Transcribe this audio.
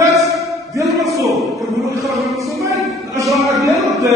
ديال المرسوم، كنقولوا إخراج المرسومين الاجراءات ديالو.